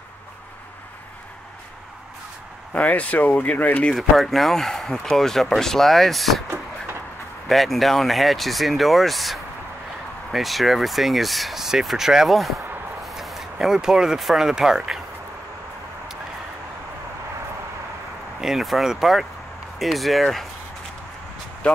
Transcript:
Alright, so we're getting ready to leave the park now. We've closed up our slides, battened down the hatches indoors, made sure everything is safe for travel, and we pull to the front of the park. In the front of the park is their